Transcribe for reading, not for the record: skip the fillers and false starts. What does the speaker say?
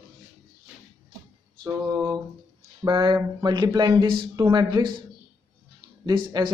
So by multiplying these two matrix, this S.